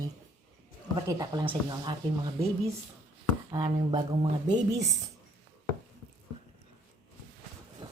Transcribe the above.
Ipakita ko lang sa inyo ang aking mga babies. Ang aming bagong mga babies.